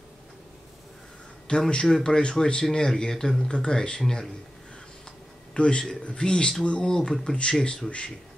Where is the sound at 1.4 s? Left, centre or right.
Centre.